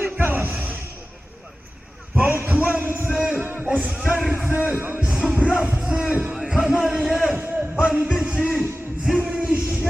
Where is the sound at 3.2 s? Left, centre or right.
Right.